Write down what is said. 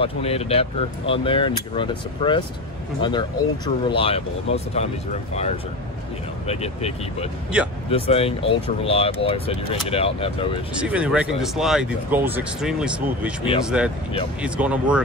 28 adapter on there, and you can run it suppressed. And they're ultra reliable. Most of the time these rimfires are, you know, they get picky, but this thing ultra reliable. Like I said, you're gonna get out and have no issues. Even in racking the slide, it goes extremely smooth, which means that it's gonna work.